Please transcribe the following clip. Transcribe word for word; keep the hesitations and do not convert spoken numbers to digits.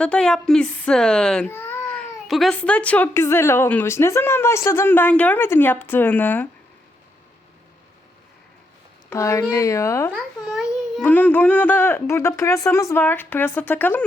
Da yapmışsın. Burası da çok güzel olmuş. Ne zaman başladın, ben görmedim yaptığını. Parlıyor. Bak. Bunun burnuna da burada pırasamız var. Pırasa takalım.